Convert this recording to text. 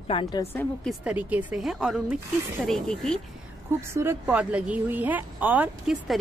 Planters हैं वो किस तरीके से हैं और उनमें किस तरीके की खूबसूरत पौध लगी हुई है और किस तरीके।